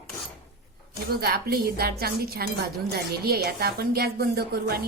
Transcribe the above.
हे बघा, आपली ही डाळ चांगली छान भाजून झालेली आहे. आता आपण गॅस बंद करू आणि